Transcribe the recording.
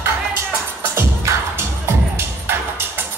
(no speech)